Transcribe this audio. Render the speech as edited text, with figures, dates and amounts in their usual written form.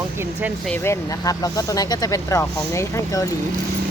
ของกินเช่นเซเว่นนะครับ แล้วก็ตรงนั้นก็จะเป็นตรอกของเนื้อย่างเกาหลี